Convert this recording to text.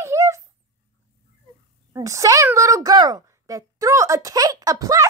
Here's the same little girl that threw a cake, a plastic.